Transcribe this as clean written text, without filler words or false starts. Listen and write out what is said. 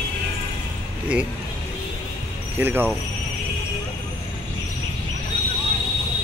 Khilgaon.